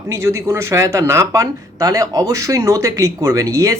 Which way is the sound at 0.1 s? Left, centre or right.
Right.